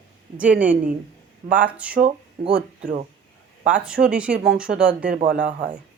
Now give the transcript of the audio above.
জেনে নিন। বাৎস গোত্র, বাৎস ঋষির বংশধরদের বলা হয়।